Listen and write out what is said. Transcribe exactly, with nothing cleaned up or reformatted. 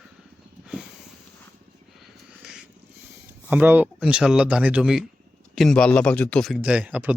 আমরাও ইনশাল্লাহ ধানি জমি কিনবো, আল্লাহ পাক যদি তৌফিক দেয়। আপনার।